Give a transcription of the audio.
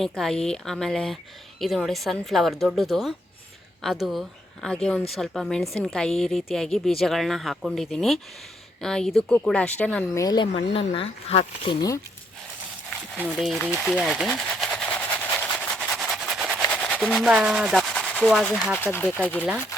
ಕಾಯಿ, ಆಮೇಲೆ ಇದು ನೋಡಿ ಸನ್ಫ್ಲವರ್ ದೊಡ್ಡದು ಅದು, ಹಾಗೆ ಒಂದು ಸ್ವಲ್ಪ ಮೆಣಸಿನ್ಕಾಯಿ, ಈ ರೀತಿಯಾಗಿ ಬೀಜಗಳನ್ನ ಹಾಕ್ಕೊಂಡಿದ್ದೀನಿ. ಇದಕ್ಕೂ ಕೂಡ ಅಷ್ಟೇ ನಾನು ಮೇಲೆ ಮಣ್ಣನ್ನು ಹಾಕ್ತೀನಿ ನೋಡಿ ಈ ರೀತಿಯಾಗಿ. ತುಂಬ ದಪ್ಪವಾಗಿ ಹಾಕೋದು ಬೇಕಾಗಿಲ್ಲ.